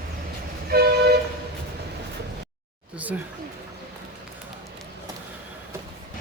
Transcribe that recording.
Düzdür.